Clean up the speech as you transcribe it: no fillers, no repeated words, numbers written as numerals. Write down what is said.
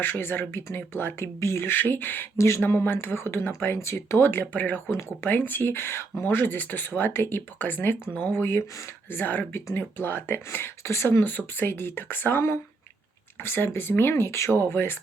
Вашої заробітної плати більший, ніж на момент виходу на пенсію, то для перерахунку пенсії можуть застосувати і показник нової заробітної плати. Стосовно субсидій так само, все без змін, якщо ви